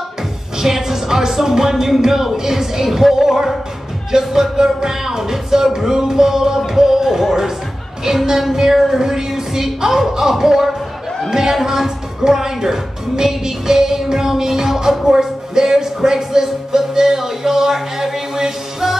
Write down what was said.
Chances are someone you know is a whore. Just look around, it's a room full of whores. In the mirror, who do you see? Oh, a whore. Manhunt, Grindr, maybe Gay Romeo, of course, there's Craigslist, fulfill your every wish.